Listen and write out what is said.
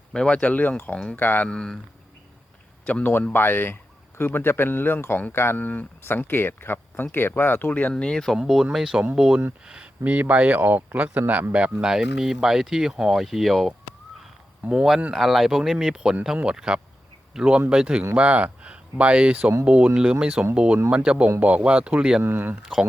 ไม่ว่าจะเรื่องของการ จำนวนใบ คือมันจะเป็นเรื่องของการสังเกตครับ สังเกตว่าทุเรียนนี้สมบูรณ์ไม่สมบูรณ์ มีใบออกลักษณะแบบไหน มีใบที่ห่อเหี่ยว ม้วนอะไรพวกนี้มีผลทั้งหมดครับ รวมไปถึงว่าใบสมบูรณ์หรือไม่สมบูรณ์ มันจะบ่งบอกว่าทุเรียนของ